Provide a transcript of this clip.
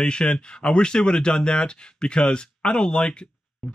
I wish they would have done that because I don't like